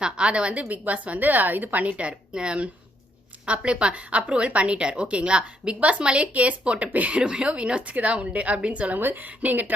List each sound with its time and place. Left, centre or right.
0.0 s a woman's voice: right
9.0 s speech: right